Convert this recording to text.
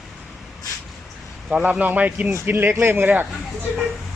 ตอนรับน้องไม่กินเล็กเลยมือแรก